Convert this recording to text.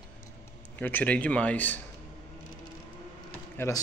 Eu tirei demais. Era